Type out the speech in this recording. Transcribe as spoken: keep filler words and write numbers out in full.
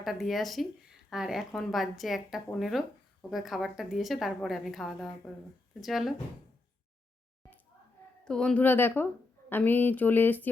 দিয়ে আসি। আর এখন বাজছে একটা পনেরো, ওকে খাবারটা দিয়ে এসে তারপরে আমি খাওয়া দাওয়া করবো। তো চলো। তো বন্ধুরা দেখো, আমি চলে এসেছি।